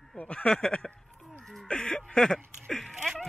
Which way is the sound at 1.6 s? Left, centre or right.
Centre.